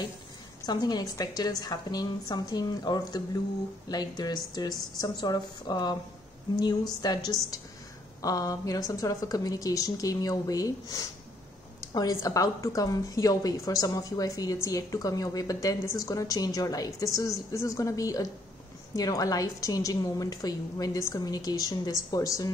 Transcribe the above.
Something unexpected is happening, something out of the blue, like there's some sort of news that just, some sort of a communication came your way or is about to come your way. For some of you, I feel it's yet to come your way, but then this is going to change your life. This is going to be a life-changing moment for you when this communication, this person.